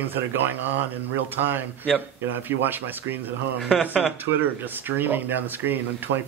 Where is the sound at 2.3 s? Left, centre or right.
Right.